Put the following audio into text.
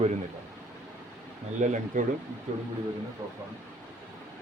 വരുന്നില്ല. നല്ല ലെങ്ത്തോടും വിഡ്ത്തോടും കൂടി വരുന്ന ടോപ്പാണ്.